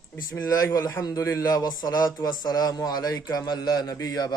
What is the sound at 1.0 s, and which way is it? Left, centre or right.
A man's voice, left.